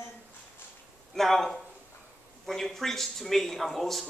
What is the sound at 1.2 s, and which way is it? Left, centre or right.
A man's voice, centre.